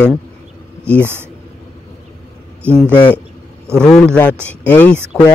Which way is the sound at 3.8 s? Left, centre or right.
Centre.